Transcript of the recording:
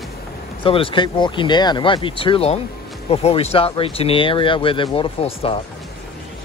So we'll just keep walking down. It won't be too long before we start reaching the area where the waterfalls start.